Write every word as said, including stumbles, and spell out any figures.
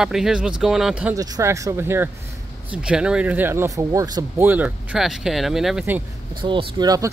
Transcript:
Property. Here's what's going on. Tons of trash over here. It's a generator there. I don't know if it works. A boiler, trash can. I mean, everything looks a little screwed up. Looks